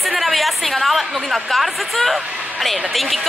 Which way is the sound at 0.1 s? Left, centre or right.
Centre.